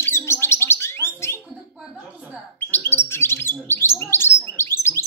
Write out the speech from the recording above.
Лайк басып шыққан, сосын күдік бар да қызда. Сіз дұрыс емес. Солай. Емес.